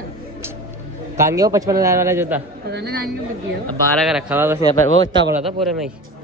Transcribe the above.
कहाँ गया वो 55,000 वाला जूता? अब 12 का रखा हुआ बस यहाँ पर, वो इतना बड़ा था पूरे में ही।